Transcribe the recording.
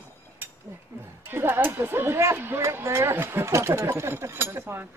That's a death grip there. That's fine.